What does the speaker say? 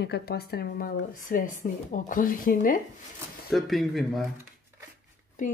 Kad postanemo malo svesni okoline. To je pingvin, Maja.